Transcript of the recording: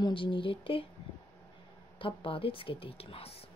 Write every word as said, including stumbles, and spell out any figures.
文字に入れてタッパーでつけていきます。